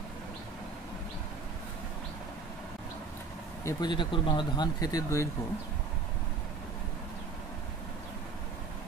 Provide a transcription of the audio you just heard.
এরপর যেটা করবো আমরা, ধান ক্ষেতের দৈর্ঘ্য।